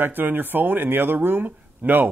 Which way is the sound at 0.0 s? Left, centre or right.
Right.